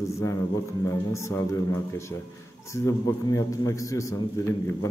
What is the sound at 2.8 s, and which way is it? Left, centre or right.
A man's voice, centre.